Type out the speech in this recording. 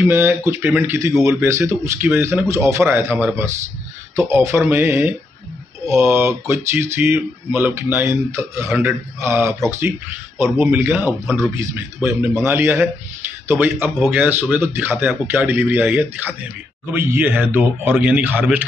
मैं कुछ पेमेंट की थी गूगल पे से, तो उसकी वजह से ना कुछ ऑफ़र आया था हमारे पास। तो ऑफ़र में कोई चीज़ थी मतलब कि 900 अप्रॉक्सी, और वो मिल गया 1 रुपीज़ में। तो भाई हमने मंगा लिया है। तो भाई अब हो गया है सुबह, तो दिखाते हैं आपको क्या डिलीवरी आई है, दिखाते हैं अभी। तो भाई ये है दो ऑर्गेनिक हार्वेस्ट।